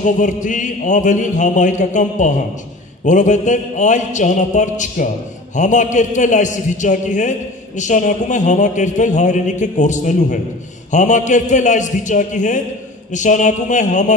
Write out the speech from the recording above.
Ժողովրդի ավելին համահայկական պահանջ, որովհետև այլ ճանապարհ չկա։ Համակերպվել այս վիճակի հետ նշանակում է համակերպվել հայրենիքը կորցնելու հետ։ Համակերպվել այս վիճակի հետ նշանակում է։